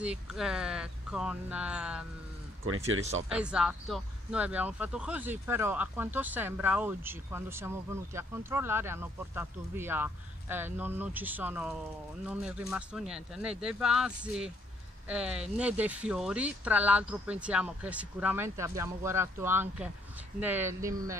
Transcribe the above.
Con i fiori sopra. Esatto, noi abbiamo fatto così, però a quanto sembra oggi, quando siamo venuti a controllare, hanno portato via, non ci sono, non è rimasto niente, né dei vasi né dei fiori. Tra l'altro pensiamo che sicuramente abbiamo guardato anche